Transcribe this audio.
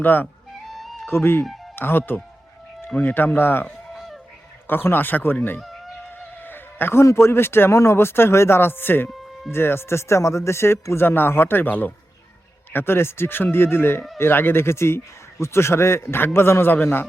আমরা খুবই আহত এবং এটা আমরা কখনো আশা করি নাই। এখন পরিবেশটা এমন অবস্থায় হয়ে দাঁড়াচ্ছে যে আস্তে আস্তে আমাদের দেশে পূজা না হওয়াটাই ভালো। এত রেস্ট্রিকশন দিয়ে দিলে, এর আগে দেখেছি উচ্চস্বরে ঢাক বাজানো যাবে না।